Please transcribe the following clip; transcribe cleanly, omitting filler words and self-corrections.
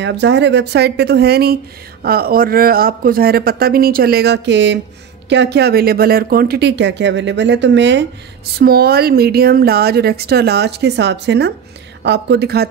अब ज़ाहिर है वेबसाइट पे तो है नहीं और आपको ज़ाहिर है पता भी नहीं चलेगा कि क्या क्या अवेलेबल है और क्वांटिटी क्या क्या अवेलेबल है। तो मैं small, medium, large और एक्स्ट्रा लार्ज के हिसाब से ना आपको दिखाती।